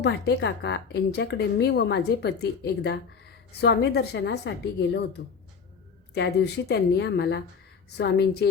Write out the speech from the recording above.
भाटे काका यांच्याकडे मी व माझे पती एकदा स्वामी दर्शनासाठी गेलो होतो. त्या दिवशी त्यांनी आम्हाला स्वामींची.